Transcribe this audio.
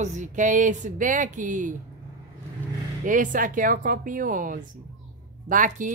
Que é esse bem aqui. Esse aqui é o copinho 11. Daqui.